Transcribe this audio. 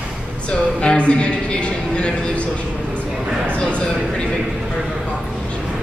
So nursing, education, and I believe social work as well. So it's a pretty big part of our population.